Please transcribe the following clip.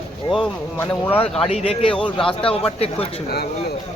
ও মানে ওনার গাড়ি রেখে ও রাস্তা ওভারটেক করছিল।